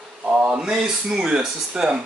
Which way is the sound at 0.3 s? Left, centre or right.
Right.